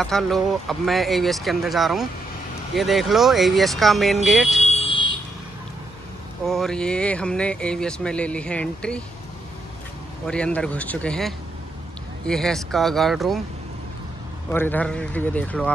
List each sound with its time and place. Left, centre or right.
0.0 s speech: centre
4.6 s vehicle: centre
6.4 s speech: centre
10.2 s speech: centre
14.5 s speech: centre